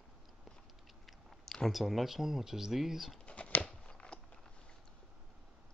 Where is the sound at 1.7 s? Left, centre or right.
Centre.